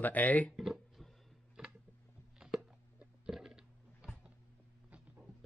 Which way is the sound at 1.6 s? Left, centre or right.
Centre.